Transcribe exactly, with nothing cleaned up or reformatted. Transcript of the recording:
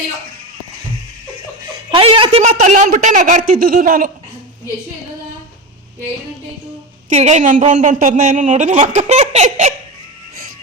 ಅಯ್ಯ ಅತಿ ಮತ್ತಲ್ಲ ಅಂದ್ಬಿಟ್ಟೆ ನಗಾಡ್ತಿದ್ದುದು ನಾನು. ಎಷ್ಟು ಎಲ್ಲದ? ಎರಡು ಗಂಟೆ ಆಯ್ತು. ತಿರ್ಗಾ ಇನ್ನೊಂದು ರೌಂಡ್ ಹೊಂಟೋದ್ನ ಏನು ನೋಡು ನಿಮ್ಮ ಅಕ್ಕ.